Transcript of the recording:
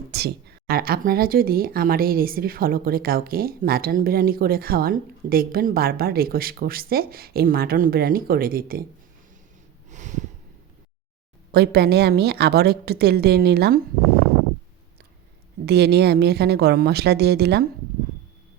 নিচ্ছি। আর আপনারা যদি আমার এই রেসিপি ফলো করে কাউকে মাটন বিরিয়ানি করে খাওয়ান, দেখবেন বারবার রিকোয়েস্ট করছে এই মাটন বিরিয়ানি করে দিতে। ওই প্যানে আমি আবারও একটু তেল দিয়ে নিলাম। দিয়ে নিয়ে আমি এখানে গরম মশলা দিয়ে দিলাম।